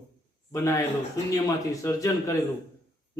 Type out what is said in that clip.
બનાવેલો, શૂન્યમાંથી સર્જન કરેલું.